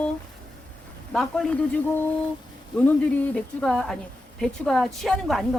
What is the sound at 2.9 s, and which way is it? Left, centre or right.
A woman's voice, centre.